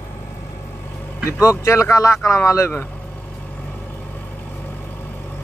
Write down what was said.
ᱫᱤᱯᱚᱠ, ᱪᱮᱫ ᱞᱮᱠᱟ ᱞᱟᱜ ᱠᱟᱱᱟ ᱢᱟ ᱞᱟᱹᱭ ᱢᱮ?